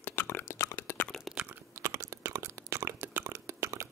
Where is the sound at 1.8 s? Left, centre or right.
Right.